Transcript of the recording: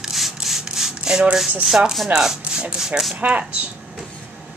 in order to soften up and prepare for hatch.